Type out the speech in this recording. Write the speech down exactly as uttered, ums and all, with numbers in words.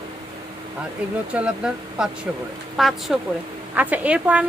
আর এগুলো হচ্ছে হলো আপনার পাঁচশো করে। পাঁচশো করে। আচ্ছা, এরপর আমি।